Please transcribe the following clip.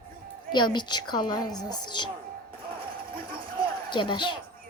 Ya bir çık Allah rızası için. Geber.